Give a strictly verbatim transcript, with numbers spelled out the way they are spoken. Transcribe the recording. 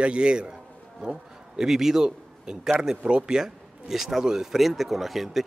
Ayer, ¿no? He vivido en carne propia y he estado de frente con la gente.